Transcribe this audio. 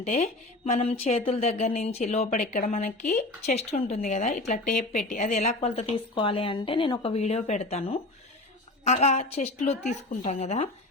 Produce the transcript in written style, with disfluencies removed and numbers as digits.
అంటే మనం చేతుల దగ్గర నుంచి లోపల ఇక్కడ మనకి చెస్ట్ ఉంటుంది కదా, ఇట్లా టేప్ పెట్టి అది ఎలా కొలత తీసుకోవాలి అంటే నేను ఒక వీడియో పెడతాను. అలా చెస్ట్లో తీసుకుంటాం కదా.